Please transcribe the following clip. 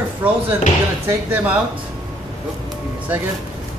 Frozen, we're gonna take them out. Oh, give me a second.